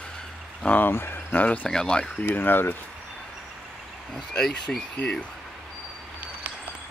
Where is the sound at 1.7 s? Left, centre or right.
Centre.